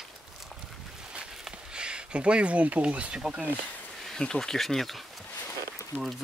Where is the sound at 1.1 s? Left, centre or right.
Centre.